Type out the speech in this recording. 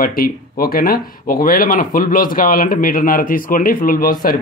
బట్టి, ఓకేనా. ఒకవేళ మనం ఫుల్ బ్లౌజ్ కావాలంటే మీటర్న్నర తీసుకోండి, ఫుల్ బ్లౌజ్ సరిపోతుంది.